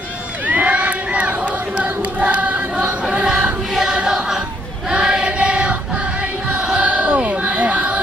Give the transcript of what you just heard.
Oh, man.